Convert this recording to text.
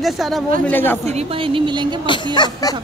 सारा वो मिलेगा आपको। सिरी पाए नहीं मिलेंगे, बाकी आपको सब।